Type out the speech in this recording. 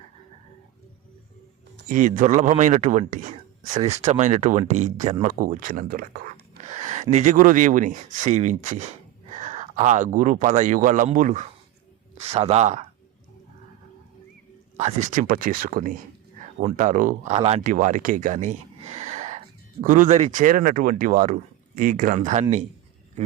ఈ దుర్లభమైనటువంటి శ్రేష్టమైనటువంటి ఈ జన్మకు వచ్చినందులకు నిజగురుదేవుని సేవించి ఆ గురు పద యుగళంబులు సదా అధిష్ఠింప చేసుకుని ఉంటారు. అలాంటి వారికే కానీ గురుదరి చేరినటువంటి వారు ఈ గ్రంథాన్ని.